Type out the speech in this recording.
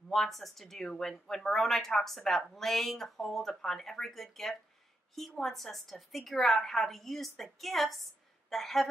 wants us to do. When Moroni talks about laying hold upon every good gift, he wants us to figure out how to use the gifts the